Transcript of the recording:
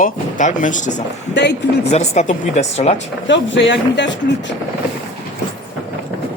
Tak, mężczyzna. Daj klucz. Zaraz z tatą pójdę strzelać. Dobrze, jak mi dasz klucz.